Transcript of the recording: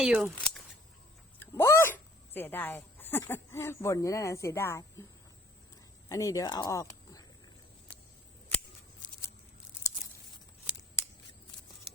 อยู่ โบ้ยเสียดาย บ่นอยู่นั่นนะเสียดาย อันนี้เดี๋ยวเอาออก